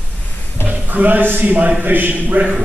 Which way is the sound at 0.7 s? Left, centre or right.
Right.